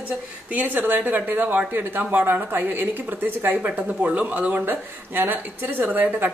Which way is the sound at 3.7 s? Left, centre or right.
Right.